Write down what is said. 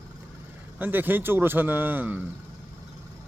근데 개인적으로 저는